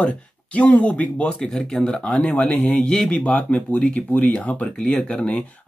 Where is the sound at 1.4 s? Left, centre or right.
Centre.